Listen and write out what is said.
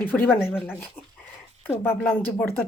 ভেলপুরি বানাইবার লাগে। তো ভাবলাম যে ভর্তা।